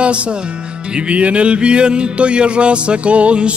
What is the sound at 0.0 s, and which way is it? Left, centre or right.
Music, right.